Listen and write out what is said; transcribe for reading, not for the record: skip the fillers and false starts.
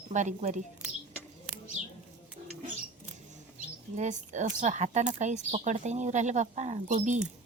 बारीक बारीक. लेस असं हातानं काहीच पकडता नाही राहिलं बाप्पा गोबी.